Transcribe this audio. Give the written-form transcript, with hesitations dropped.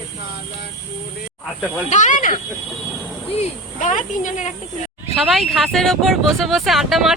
দাঁড়া না, দাঁড়া, তিনজনের একটা তুলে। সবাই ঘাসের ওপর বসে বসে আড্ডা মার।